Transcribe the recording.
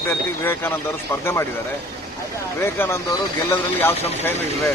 ಅಭ್ಯರ್ಥಿ ವಿವೇಕಾನಂದ ಅವರು ಸ್ಪರ್ಧೆ ಮಾಡಿದ್ದಾರೆ. ವಿವೇಕಾನಂದ ಅವರು ಗೆಲ್ಲೋದ್ರಲ್ಲಿ ಯಾವ ಸಂಶಯನೂ ಇಲ್ವೇ.